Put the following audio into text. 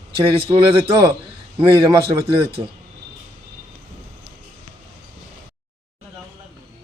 ছেলের স্কুলে যেত, মেয়েরা মাস্টার বাড়িতে যেত।